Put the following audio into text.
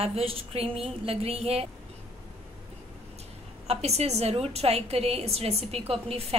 Lavish creamy लग रही है। आप इसे ज़रूर ट्राई करें, इस रेसिपी को अपनी।